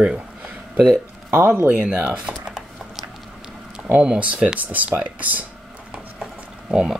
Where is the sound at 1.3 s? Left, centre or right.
Right.